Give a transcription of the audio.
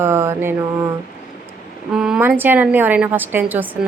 నేను మన ఛానల్ని ఎవరైనా ఫస్ట్ టైం చూస్తున్నారు.